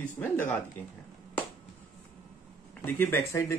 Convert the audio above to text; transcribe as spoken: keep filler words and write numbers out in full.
इसमें लगा दिए हैं। देखिए बैक साइड।